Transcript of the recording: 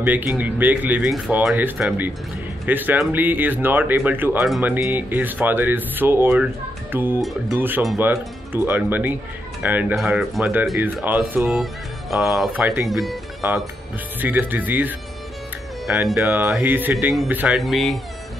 Make living for his family. His family is not able to earn money. His father is so old to do some work to earn money, and her mother is also fighting with a serious disease. And he is sitting beside me.